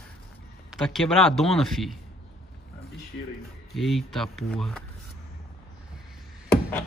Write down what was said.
Tá quebradona, fi. Uma bicheira aí. Eita porra.